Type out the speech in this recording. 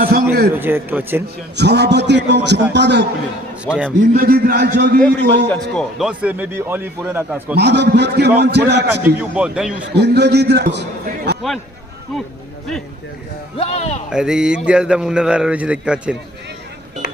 সঙ্গের রয়েছে দেখতে পাচ্ছেন। সভাপতি এবং সম্পাদক stamp. Indrajit Roychowdhury O Everybody can score. Don't say maybe only foreigner can score. Madhav ঘোষকে মঞ্চে Because foreigner can ডাকছি। give you ball, then you score. Indrajit Roy. আর এদিকে ইমতিয়াজ দা, মুন্না দারা রয়েছে দেখতে পাচ্ছেন।